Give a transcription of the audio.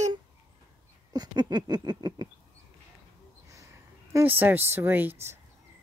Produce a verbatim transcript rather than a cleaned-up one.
You're so sweet.